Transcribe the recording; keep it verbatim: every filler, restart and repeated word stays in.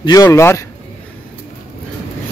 Diyorlar.